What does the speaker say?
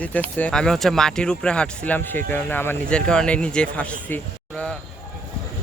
দিতেছে। আমি হচ্ছে মাটির উপরে হাঁটছিলাম, সেই কারণে আমার নিজের কারণে নিজে ফাঁসছি। আমরা।